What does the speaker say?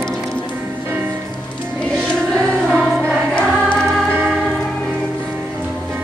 Les cheveux en pagaille.